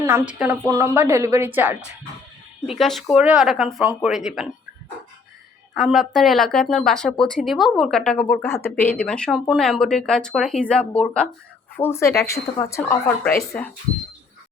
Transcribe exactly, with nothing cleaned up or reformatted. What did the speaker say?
নাম, ঠিকানা, phone number, delivery charge বিকাশ করে অর্ডার কনফার্ম করে দিবেন। আমরা আপনার এলাকায় আপনার বাসায় পৌঁছে দিব। বোরকার টাকা বোরকা হাতে পেয়ে দিবেন। সম্পূর্ণ এমব্রয়ডারি কাজ করা হিজাব, বোরকা ফুল সেট একসাথে পাচ্ছেন অফার প্রাইসে।